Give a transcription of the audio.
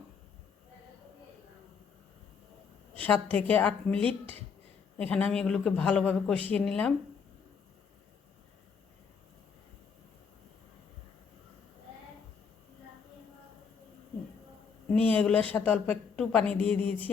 7 থেকে 8 মিনিট এখানে আমি এগুলোকে ভালোভাবে কষিয়ে নিলাম। নিয়ে এগুলোর সাথে অল্প একটু পানি দিয়ে দিয়েছি।